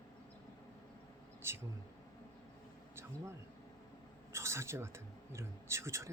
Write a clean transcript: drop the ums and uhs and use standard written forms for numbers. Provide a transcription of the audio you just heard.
지금은 정말 초살자 같은 이런 지구촌에.